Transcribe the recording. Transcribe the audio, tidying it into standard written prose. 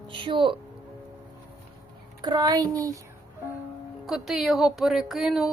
Що крайній, коти його перекинули.